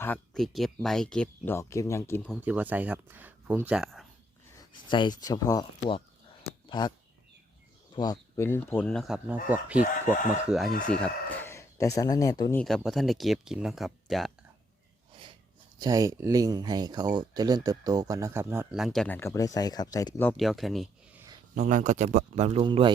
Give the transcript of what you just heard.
ผักที่เก็บใบเก็บดอกเก็บหยังกินผมสิบ่ใส่ครับ ผมจะ ใส่เฉพาะพวก ผัก พวกเป็นผลนะครับเนาะพวกพริกพวกมะเขือจังซี่ครับ แต่สะระแหน่ตัวนี้ก็บ่ทันได้เก็บกินเนาะครับ จะ ใช้ลิงให้เขาเจริญเติบโตก่อนนะครับเนาะหลังจากนั้นก็บ่ได้ใส่ครับใส่รอบเดียวแค่นี้ นอกนั้นก็จะบำรุงด้วย